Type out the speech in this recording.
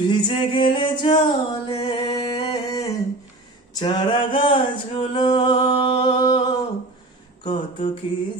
ভিজে গেলে জলে চারা গাছগুলো কত কি।